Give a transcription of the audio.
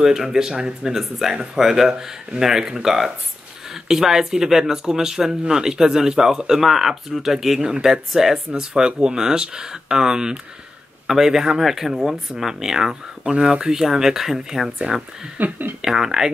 It und wir schauen jetzt mindestens eine Folge American Gods. Ich weiß, viele werden das komisch finden und ich persönlich war auch immer absolut dagegen, im Bett zu essen. Das ist voll komisch. Aber wir haben halt kein Wohnzimmer mehr. Und in der Küche haben wir keinen Fernseher. Ja, und eigentlich